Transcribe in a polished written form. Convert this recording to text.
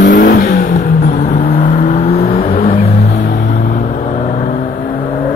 (no speech)